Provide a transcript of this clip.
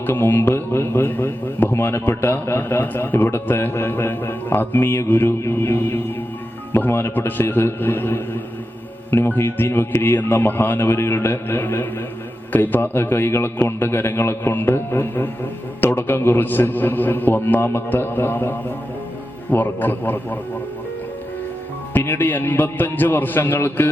മുമ്പ് ബഹുമാനപ്പെട്ട ഇവിടുത്തെ ആത്മീയ ഗുരു ബഹുമാനപ്പെട്ട ഷെയ്ഖ് മുഹീദ്ദീൻ ബക്കരി എന്ന മഹാനവരുകളുടെ കൈകളെ കൊണ്ട് കരങ്ങളെ കൊണ്ട് തുടക്കം കുറിച്ച് ഒന്നാമത്തെ വർക്ക്. പിന്നീട് 85 വർഷങ്ങൾക്ക്.